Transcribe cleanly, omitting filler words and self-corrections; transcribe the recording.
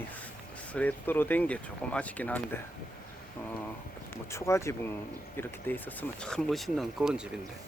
스레트로 된 게 조금 아쉽긴 한데 뭐 초가지붕 이렇게 돼 있었으면 참 멋있는 그런 집인데.